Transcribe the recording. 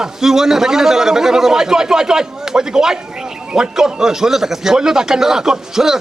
তুই ওই না দেখি না লাগা বেকার বেকার। White white white white, ওইদিকে হোয়াইট হোয়াইট কর। ওই শৈল টাকা। শৈল ধাক্কা না, কর। শৈল।